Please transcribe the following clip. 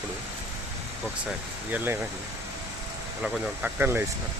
ఇప్పుడు ఒకసారి ఇవాళ ఏమైంది, అలా కొంచెం టక్కన లేచిన.